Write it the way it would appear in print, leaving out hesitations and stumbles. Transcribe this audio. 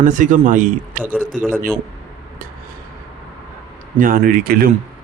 മാനസികമായി തകർത്ത് കളഞ്ഞു. ഞാനൊരിക്കലും.